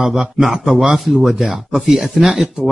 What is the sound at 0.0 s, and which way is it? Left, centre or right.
Speech, centre.